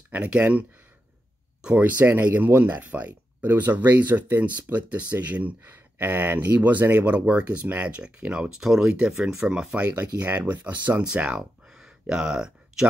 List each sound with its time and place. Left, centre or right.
0.1 s speech: right
1.8 s speech: right
5.6 s speech: right; by 9.8 s centre
9.8 s speech: right
11.1 s a sound: centre